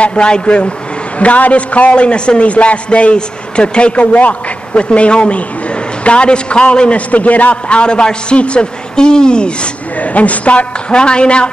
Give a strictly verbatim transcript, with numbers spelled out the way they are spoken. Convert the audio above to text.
Bridegroom. God is calling us in these last days to take a walk with Naomi. God is calling us to get up out of our seats of ease and start crying out.